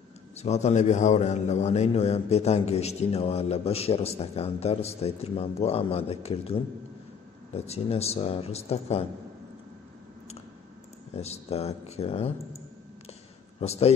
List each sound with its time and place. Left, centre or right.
0.4 s a man's voice: left
11.1 s a man's voice: left
13.6 s a man's voice: left